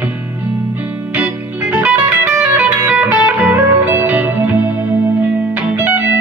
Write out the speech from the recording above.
(no speech)